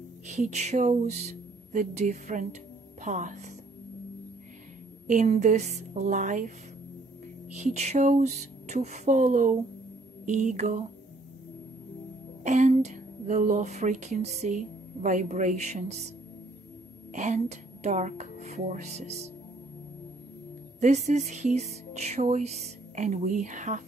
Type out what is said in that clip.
He chose the different path. In this life, he chose to follow ego and the low frequency vibrations and dark forces. This is his choice, and we have